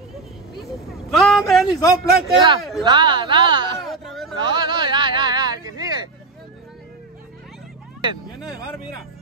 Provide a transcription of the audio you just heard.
No, hombre, ni sopla este. Nada, nada. No, no, ya, ya, ya, que sigue. Viene de Barbie, mira.